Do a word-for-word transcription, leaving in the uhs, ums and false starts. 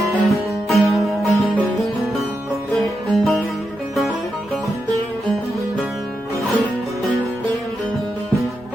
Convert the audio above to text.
(no speech)